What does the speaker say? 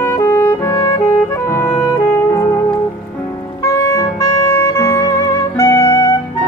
(no speech)